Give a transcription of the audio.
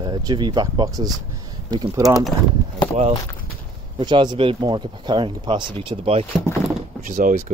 Givi back boxes we can put on as well, which adds a bit more carrying capacity to the bike, which is always good.